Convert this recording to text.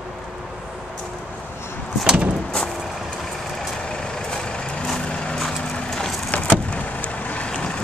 (no speech)